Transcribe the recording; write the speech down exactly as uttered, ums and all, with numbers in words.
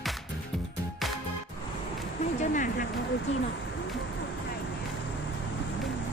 ไม่เจ้าหน้าหักของโอจีเนาะ.